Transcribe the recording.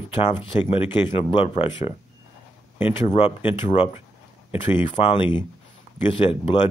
Time to take medication of blood pressure. Interrupt, interrupt, until he finally gets that blood.